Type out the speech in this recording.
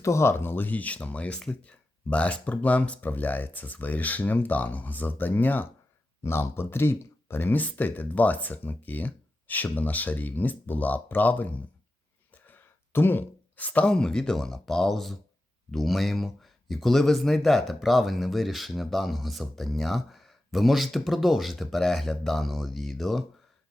Хто гарно логічно мислить, без проблем справляється з вирішенням даного завдання. Нам потрібно перемістити два сірники, щоб наша рівність була правильною. Тому ставимо відео на паузу, думаємо, і коли ви знайдете правильне вирішення даного завдання, ви можете продовжити перегляд даного відео.